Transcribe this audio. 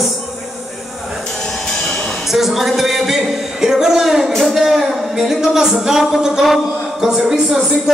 Se llama gente VIP. Y recuerden, mi gente, milindomazatlán.com con servicio de 5.